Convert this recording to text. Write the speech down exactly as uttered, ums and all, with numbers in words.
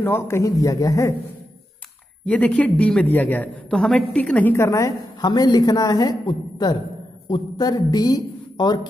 नौ कहीं दिया गया है, ये देखिए डी में दिया गया है, तो हमें टिक नहीं करना है, हमें लिखना है उत्तर, उत्तर डी और।